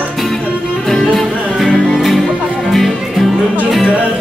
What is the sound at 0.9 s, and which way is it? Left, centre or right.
Music, centre.